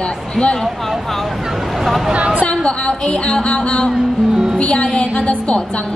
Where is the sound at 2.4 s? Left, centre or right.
Left.